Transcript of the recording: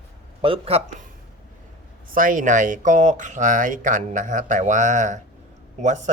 ปึ๊บครับ ไส้ในก็คล้ายกันนะฮะแต่ว่า วัส